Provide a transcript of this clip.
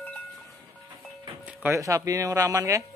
Kayak sapi ini raman kae.